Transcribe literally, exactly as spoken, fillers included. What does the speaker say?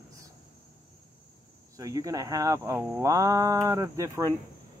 So you're gonna have a lot of different